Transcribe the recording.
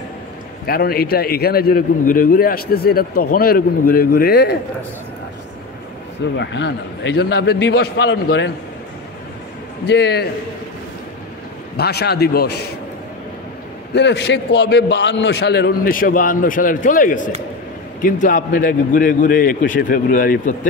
কারণ এটা এখানে যেরকম ঘুরে ঘুরে আসতেছে, এটা তখনও এরকম ঘুরে ঘুরে। সুবহানাল্লাহ। এই জন্য আপনি দিবস পালন করেন, যে ভাষা দিবস, সে কবে 52 সালের, 1952 সালের চলে গেছে, কিন্তু আপনি এটাকে ঘুরে ঘুরে 21শে ফেব্রুয়ারি প্রত্যেক।